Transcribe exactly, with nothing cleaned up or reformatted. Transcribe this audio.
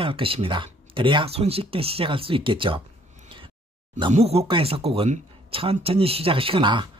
할 것입니다. 그래야 손쉽게 시작할 수 있겠죠. 너무 고가의 석곡은 천천히 시작하시거나.